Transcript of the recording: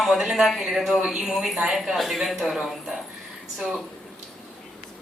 ಮೊದಲನೇದಾಗಿ ಹೇಳಿರೋದು ಈ ಮೂವಿ ನಾಯಕ ದಿಗಂತ್ ಅವರು ಅಂತ. ಸೊ.